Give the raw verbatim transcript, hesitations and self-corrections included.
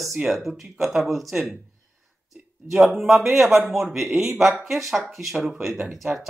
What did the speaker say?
দুটি কথা বলছেন, জন্মাবে আবার মরবে, এই বাক্যের সাক্ষী স্বরূপ হয়ে দাঁড়িয়েছে। আর।